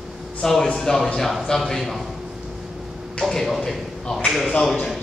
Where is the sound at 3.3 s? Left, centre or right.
Centre.